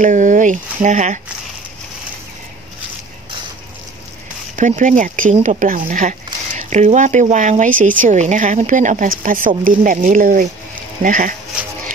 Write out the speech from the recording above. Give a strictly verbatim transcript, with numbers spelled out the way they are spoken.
เลยนะคะ เพื่อนๆอย่าทิ้งเปล่าๆนะคะ หรือว่าไปวางไว้เฉยๆนะคะเพื่อนๆเอามาผสมดินแบบนี้เลย นะคะ